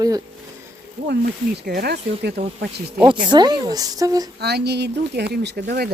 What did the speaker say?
Вон мы с Мишкой раз, и вот это вот почистили. Я тебе Оце? Говорила. Це ви- А они идут, я говорю: "Мишка, давай".